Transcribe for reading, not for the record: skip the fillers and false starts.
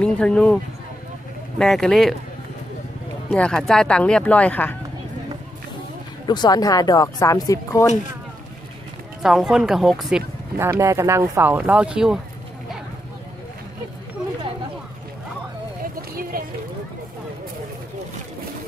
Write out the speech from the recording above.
ยิงธนู แม่ก็เลย เนี่ยค่ะ จ่ายตังค์เรียบร้อยค่ะ ลูกศรห้าดอก 30 คน สองคนก็ 60 นะ แม่ก็นั่งเฝ้ารอคิว